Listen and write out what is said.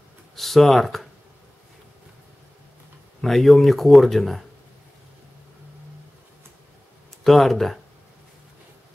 Сарк. Наемник Ордена. Тарда.